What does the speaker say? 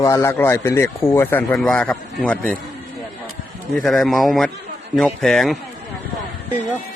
ว่าหลักร้อยเป็นเลขคู่ว่าซั่นเพิ่นว่าครับงวดนี้ มีสไลเมาหมดยกแผง